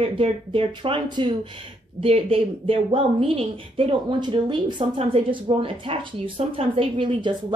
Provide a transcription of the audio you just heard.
They're trying to, they're well-meaning. They don't want you to leave. Sometimes they just grown attached to you. Sometimes they really just